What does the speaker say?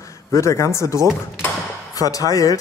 Wird der ganze Druck verteilt.